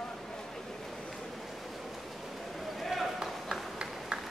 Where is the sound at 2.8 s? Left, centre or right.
Centre.